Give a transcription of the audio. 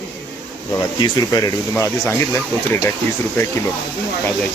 बघा, 30 रुपये रेट. मी तुम्हाला आधी सांगितलं, तोच रेट आहे, 30 रुपये किलो भाज्याचे.